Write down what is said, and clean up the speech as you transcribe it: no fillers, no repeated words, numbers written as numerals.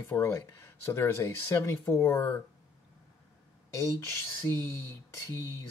408. So there is a 74 HCT.